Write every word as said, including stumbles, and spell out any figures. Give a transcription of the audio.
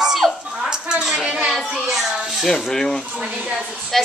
Our When it has the, um, See a video one? when he does it.